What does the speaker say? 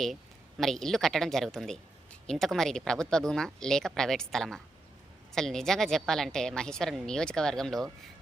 మరి ఇల్లు కట్టడం జరుగుతుంది. ఇంతకు మరి ఇది ప్రభుత్వ భూమా లేక ప్రైవేట్ స్థలమా? అసలు నిజంగా చెప్పాలంటే మహేశ్వరం నియోజకవర్గంలో.